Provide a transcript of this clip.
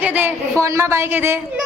કહી દે, ફોનમાં બાય કહી દે.